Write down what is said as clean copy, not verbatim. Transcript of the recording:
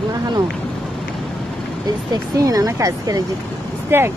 Maahano ay istaagsan yihiin, anakaa iskale jidka istaag.